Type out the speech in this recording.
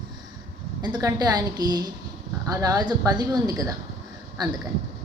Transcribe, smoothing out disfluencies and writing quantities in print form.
ఎందుకంటే ఆయనకి ఆ రాజు పదవి ఉంది కదా, అందుకని.